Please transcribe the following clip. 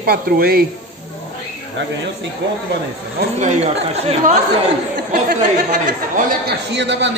Patruei. Já ganhou 100 conto, Vanessa? Mostra aí a caixinha. Mostra aí, Vanessa. Olha a caixinha da Vanessa.